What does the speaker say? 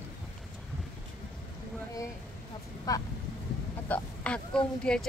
Bapak atau Akung dia.